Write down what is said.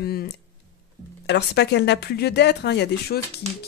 Alors c'est pas qu'elle n'a plus lieu d'être, hein, il y a des choses qui